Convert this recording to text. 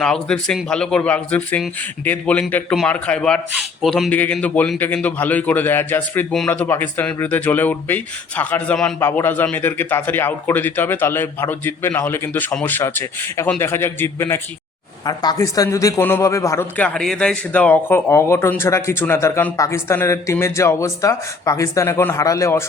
অর্শদীপ সিং ভালো করবে। অর্শদীপ সিং ডেথ বোলিংটা একটু মার খায়, বাট প্রথম দিকে কিন্তু বোলিংটা কিন্তু ভালোই করে দেয়। আর জাসপ্রীত বুমরা তো পাকিস্তানের বিরুদ্ধে জ্বলে উঠবেই। ফাখার জামান, বাবর আজম এদেরকে তাড়াতাড়ি আউট করে দিতে হবে, তাহলে ভারত জিতবে, না হলে কিন্তু সমস্যা আছে। এখন দেখা যাক জিতবে নাকি। আর পাকিস্তান যদি কোনোভাবে ভারতকে হারিয়ে দেয়, সেটা অঘটন ছাড়া কিছু না। তার কারণ পাকিস্তানের টিমের যা অবস্থা, পাকিস্তান এখন হারালে।